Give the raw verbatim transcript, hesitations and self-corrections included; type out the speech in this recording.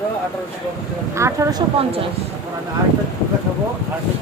আঠারোশো পঞ্চাশ। আঠারোশো পঞ্চাশ। তারপর আমি আরেকটা দেখাবো, আরেকটা।